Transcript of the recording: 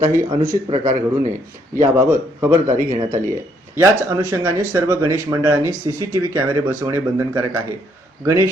कोणताही अनुचित प्रकार घडू नये याबाबत खबरदारी घेण्यात आली आहे. याच अनुषंगाने सर्व गणेश मंडळांनी CCTV कॅमेरे बसवणे बंधनकारक आहे. गणेश.